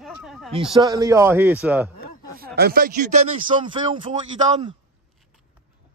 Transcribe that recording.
You certainly are here, sir. And thank you, Dennis, on film for what you've done.